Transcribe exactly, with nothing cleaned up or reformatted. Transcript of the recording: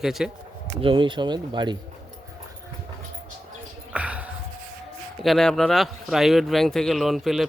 রেখেছে জমি সমেত বাড়ি। এখানে আপনারা প্রাইভেট ব্যাংক থেকে লোন পেলে।